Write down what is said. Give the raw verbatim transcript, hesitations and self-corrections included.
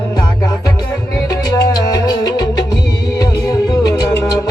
ನಾ ಕನಸ ಕಂಡಿಲ್ಲ, ನೀ ಅಂತೂ ನನ್ನ.